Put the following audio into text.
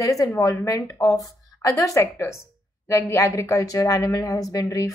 There is involvement of other sectors like the agriculture, animal husbandry,